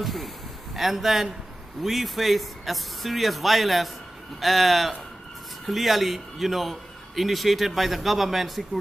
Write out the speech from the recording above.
And then we face a serious violence, clearly, initiated by the government security.